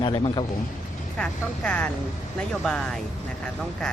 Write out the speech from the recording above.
อะไรบ้างครับผม ค่ะต้องการนโยบายนะคะต้องการ